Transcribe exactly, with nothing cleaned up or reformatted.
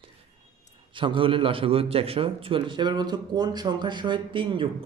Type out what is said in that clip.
সংখ্যাগুলির লসাগু হচ্ছে একশো চুয়াল্লিশ। এবার বলছে কোন সংখ্যার সহিত তিন যোগ।